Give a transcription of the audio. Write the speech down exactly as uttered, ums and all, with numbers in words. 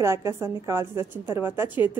Crackers అన్ని కాల్చేసి వచ్చిన తర్వాత చేతులు.